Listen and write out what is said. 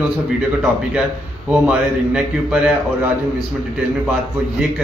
जो सा वीडियो का टॉपिक है वो हमारे रिंग नेक के ऊपर है और आज हम इसमें डिटेल में बात वो ये।